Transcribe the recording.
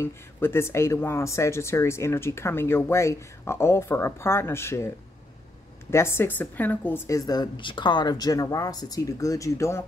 With this Eight of Wands, Sagittarius energy coming your way, an offer, a partnership. That Six of Pentacles is the card of generosity, the good you doing.